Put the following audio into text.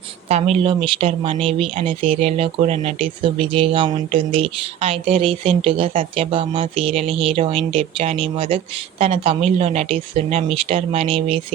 తమిళ్లో మిస్టర్ మనైవి అనే సీరియల్లో కూడా నటిస్తూ బిజీగా ఉంటుంది. అయితే రీసెంట్గా సత్యభామ సీరియల్ హీరోయిన్ డెబ్జానీ మోదక్ తన తమిళ్లో నటిస్తున్న మిస్టర్ మనైవి.